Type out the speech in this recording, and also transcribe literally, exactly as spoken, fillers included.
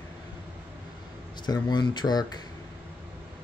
Instead of one truck.